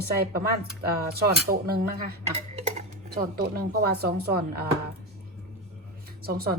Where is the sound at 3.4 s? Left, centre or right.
Right.